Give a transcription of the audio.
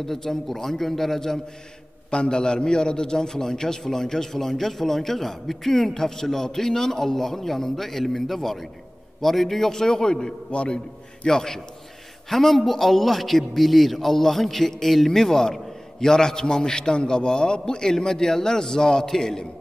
Yaradacam, Quran göndərəcəm, bəndələrimi yaradacam, filankəs, filankəs, filankəs, filankəs. Hə, bütün təfsilatı ilə Allahın yanında, elmində var idi. Var idi, yoxsa yox idi? Var idi. Yaxşı. Həmən bu Allah ki bilir, Allahın ki elmi var, yaratmamışdan qabaq, bu elmə deyərlər zati elm.